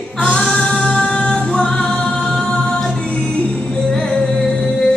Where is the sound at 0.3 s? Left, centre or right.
Centre.